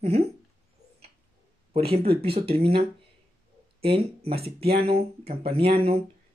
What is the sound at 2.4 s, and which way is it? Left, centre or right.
Speech, right.